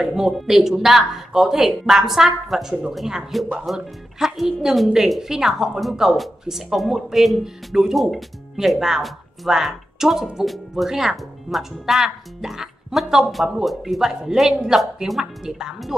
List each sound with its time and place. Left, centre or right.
0.0 s speech: centre
8.7 s speech: centre
15.9 s speech: centre